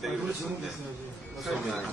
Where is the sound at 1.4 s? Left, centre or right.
Centre.